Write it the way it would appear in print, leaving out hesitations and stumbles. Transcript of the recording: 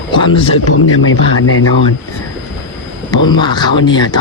ความรู้สึกผมเนี่ยไม่พลาดแน่นอน ผมว่าเขาเนี่ย